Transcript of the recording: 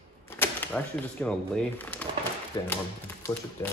I'm actually just gonna lay it down and push it down.